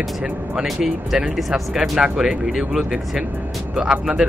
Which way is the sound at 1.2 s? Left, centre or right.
Right.